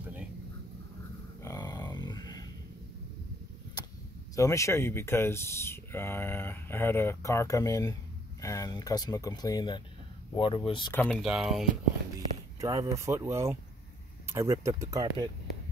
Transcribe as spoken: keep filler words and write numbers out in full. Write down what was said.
Um, so let me show you, because uh, I had a car come in and customer complained that water was coming down on the driver footwell. I ripped up the carpet.